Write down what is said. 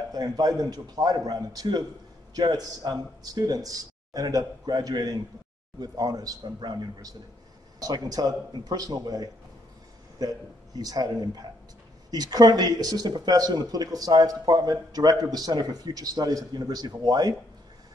I invited them to apply to Brown, and two of Jarrett's students ended up graduating with honors from Brown University. So I can tell in a personal way that he's had an impact. He's currently assistant professor in the political science department, director of the Center for Future Studies at the University of Hawaii.